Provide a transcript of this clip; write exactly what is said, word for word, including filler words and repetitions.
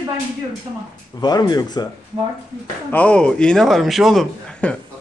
Ben gidiyorum, tamam. Var mı yoksa? Var. Oo, iğne varmış oğlum.